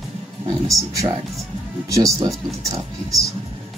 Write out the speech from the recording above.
I'm going to subtract. I'm just left with the top piece.